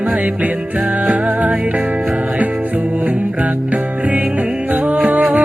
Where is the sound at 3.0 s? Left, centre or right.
Right.